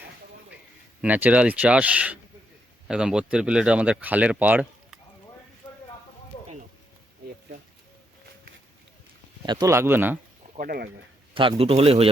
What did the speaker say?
Natural চাষ একদম। বত্তের plate আমাদের খালের পাড়। এত লাগবে না। কটা লাগবে? থাক, দুটো হলেই হয়ে যাবে।